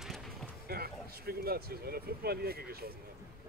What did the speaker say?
Ja, Spekulatius, wenn er fünfmal in die Ecke geschossen hat.